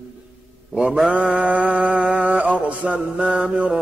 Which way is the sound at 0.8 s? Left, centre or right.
Centre.